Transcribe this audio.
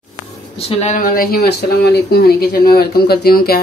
बिस्मिल्लाहिर्रहमानिर्रहीम, अस्सलाम वालेकुम। हनी किचन में welcome करती हूँ। क्या।